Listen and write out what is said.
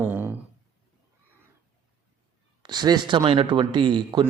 శ్రేష్టమైనటువంటి కొన్ని.